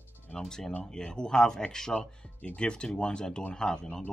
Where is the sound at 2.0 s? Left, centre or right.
Left.